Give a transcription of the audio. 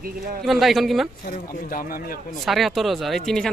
কিমান দা এইখন কিমান? 17,500। এই তিনিখন।